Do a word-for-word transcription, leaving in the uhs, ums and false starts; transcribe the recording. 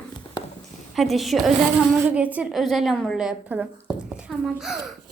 Hadi şu özel hamuru getir, özel hamurla yapalım. Tamam.